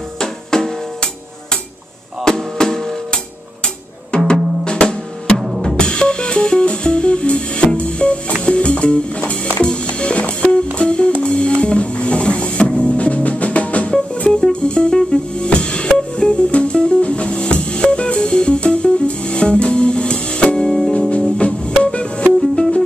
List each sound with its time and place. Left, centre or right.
0.2 s music: centre
4.3 s drum: left
5.8 s music: left
14.3 s music: left
21.2 s music: left